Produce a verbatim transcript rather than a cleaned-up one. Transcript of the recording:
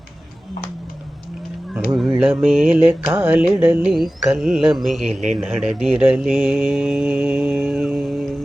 ಮುಳ್ಳ ಮೇಲೆ ಕಾಲಿಡಲಿ, ಕಲ್ಲ ಮೇಲೆ ನಡೆದಿರಲಿ.